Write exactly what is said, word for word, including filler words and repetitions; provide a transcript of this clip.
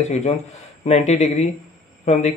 Heat zone ninety degree from the.